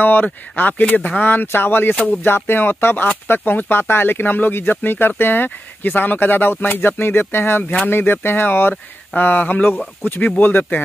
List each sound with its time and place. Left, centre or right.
0.0 s speech: left